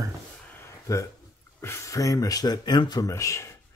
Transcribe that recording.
That famous, that infamous